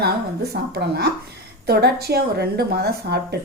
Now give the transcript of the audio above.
வந்து சாப்பிடலாம். தொடர்ச்சியாக ஒரு 2 மாதம் சாப்பிட்டுட்டு.